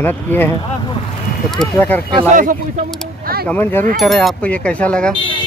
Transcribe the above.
मेहनत किए हैं, तो कृपया करके लाइक कमेंट जरूर करें आपको ये कैसा लगा।